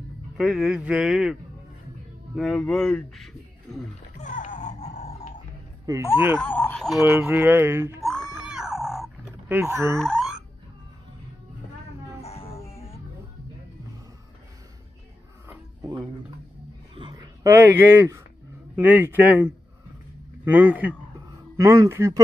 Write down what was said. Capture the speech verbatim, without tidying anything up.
But that's it. Not much. Except whatever that is. It's fun. Alright guys, next time, monkey, monkey.